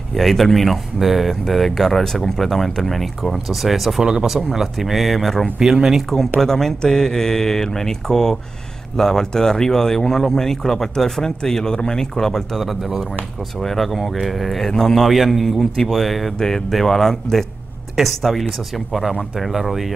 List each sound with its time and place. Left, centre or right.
0.1 s speech: centre
1.4 s speech: centre
4.0 s speech: centre
4.5 s speech: centre
5.6 s speech: centre
6.4 s speech: centre
15.1 s speech: centre
15.4 s speech: centre